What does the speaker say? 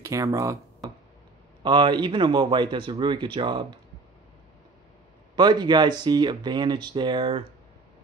Camera. Even in low light, does a really good job. But you guys see a Vantage there.